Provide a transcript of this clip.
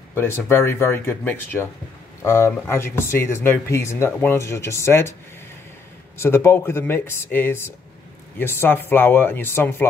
But it's a very, very good mixture. As you can see, there's no peas in that one, as I just said. So the bulk of the mix is your safflower and your sunflower.